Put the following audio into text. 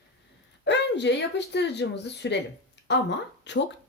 Önce yapıştırıcımızı sürelim ama çok